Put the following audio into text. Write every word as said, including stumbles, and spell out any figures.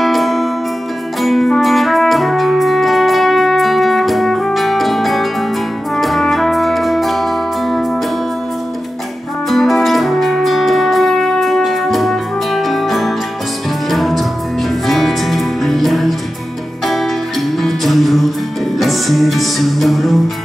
Ho spiegato più volte agli altri il motivo dell'essere solo.